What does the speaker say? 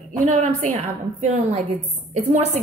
You know what I'm saying? I'm feeling like it's more